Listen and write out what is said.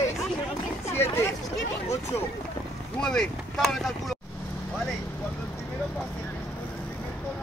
6, 7, 8, 9, talones al culo. Vale, cuando el primero pase, el primer cono.